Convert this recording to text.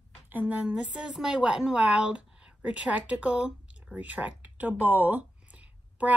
And then this is my Wet n Wild retractable